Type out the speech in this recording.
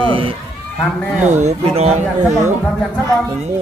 หมูพี่น้อง หมู ถึงหมู